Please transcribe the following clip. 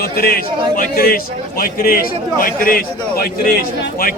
34, 35, 35, 35, 35।